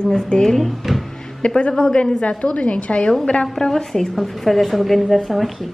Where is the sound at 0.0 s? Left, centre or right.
Centre.